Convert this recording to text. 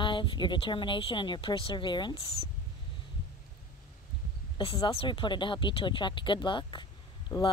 Your determination and your perseverance. This is also reported to help you to attract good luck, love.